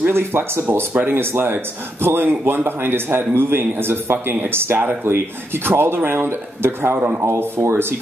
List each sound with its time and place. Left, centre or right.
0.0 s speech: right